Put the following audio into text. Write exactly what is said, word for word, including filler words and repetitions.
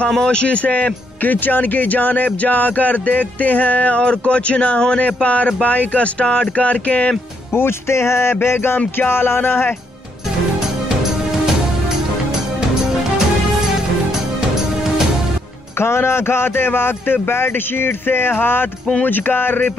खामोशी से किचन की जानिब जाकर देखते हैं और कुछ न होने पर बाइक स्टार्ट करके पूछते हैं, बेगम क्या लाना है। खाना खाते वक्त बेड शीट से हाथ पूंछ कर।